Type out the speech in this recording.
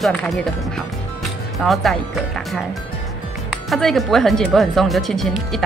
钻排列的很好。然后再一个打开，它这个不会很紧，不会很松，你就轻轻一打。